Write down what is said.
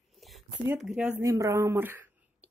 Цвет грязный мрамор.